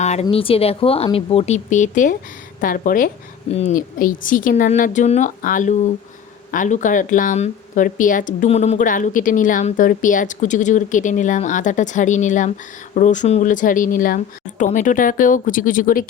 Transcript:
আর নিচে দেখো আমি বটি পেতে তারপরে এই চিকেন রান্নার জন্য আলু আলু কাটলাম, তারপরে পেঁয়াজ ডুমো ডুমো করে আলু কেটে নিলাম, তারপরে পেঁয়াজ কুচি কুচি করে কেটে নিলাম, আদাটা ছাড়িয়ে নিলাম, রসুনগুলো ছাড়িয়ে নিলাম, টমেটোটাকেও কুচি কুচি করে।